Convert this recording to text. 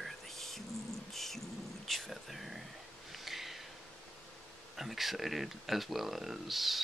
The huge, huge feather. I'm excited, as well as